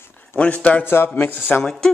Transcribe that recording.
When it starts up, it makes a sound like doo.